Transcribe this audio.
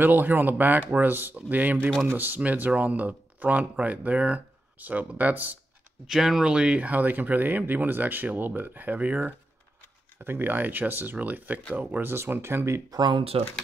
Middle here on the back, whereas the AMD one, the SMIDs are on the front right there. So that's generally how they compare. The AMD one is actually a little bit heavier. I think the IHS is really thick though, whereas this one can be prone to